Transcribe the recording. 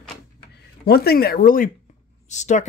One thing that really stuck